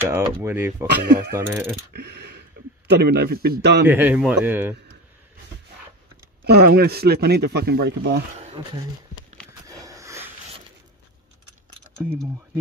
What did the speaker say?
That up when he fucking last done it. Don't even know if it's been done. Yeah, it might, yeah. Oh, I'm going to slip. I need the fucking breaker bar. Okay. I need more.